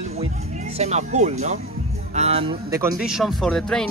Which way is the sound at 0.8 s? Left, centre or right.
Right.